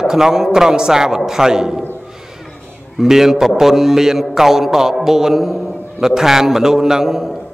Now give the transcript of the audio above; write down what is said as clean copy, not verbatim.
ក្នុងក្រុងសាវត្ថី មានប្រពន្ធមានកូនដល់4 នៅឋានមនុស្សនឹង។